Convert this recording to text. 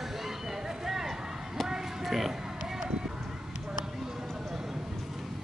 Okay.